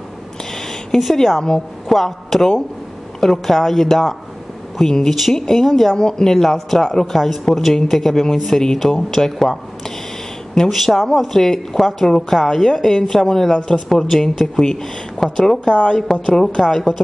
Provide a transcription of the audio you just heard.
Inseriamo 4 rocaille da 15 e andiamo nell'altra rocaille sporgente che abbiamo inserito, cioè qua. Ne usciamo altre 4 rocaille e entriamo nell'altra sporgente qui, 4 rocaille, 4 rocaille, 4.